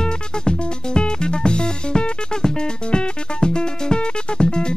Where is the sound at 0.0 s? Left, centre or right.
Left.